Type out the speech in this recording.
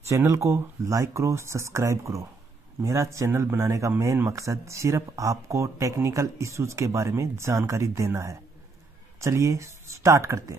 Channel को like करो, subscribe करो। मेरा चैनल बनाने का मेन मकसद सिर्फ आपको टेक्निकल इश्यूज के बारे में जानकारी देना है। चलिए स्टार्ट करते हैं।